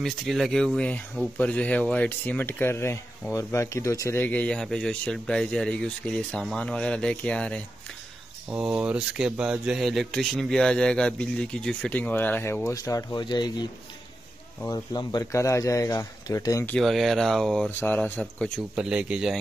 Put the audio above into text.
मिस्त्री लगे हुए हैं ऊपर जो है वाइट सीमेंट कर रहे हैं और बाकी दो चले गए। यहाँ पे जो शेल्फ डाली जा रही है उसके लिए सामान वगैरह लेके आ रहे हैं। और उसके बाद जो है इलेक्ट्रिशियन भी आ जाएगा, बिजली की जो फिटिंग वगैरह है वो स्टार्ट हो जाएगी और प्लम्बर कल आ जाएगा, तो टैंकी वगैरह और सारा सब कुछ ऊपर लेके जाएंगे।